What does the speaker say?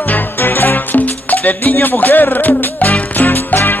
De niña mujer.